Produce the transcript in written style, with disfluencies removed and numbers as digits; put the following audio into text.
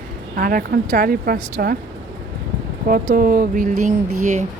আর এখন চারিপাশটা কত বিল্ডিং দিয়ে।